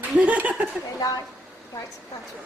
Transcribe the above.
Helal. Gerçekten çok.